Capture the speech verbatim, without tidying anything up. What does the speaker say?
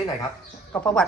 ที่ไหนครับ ก็ประวัติ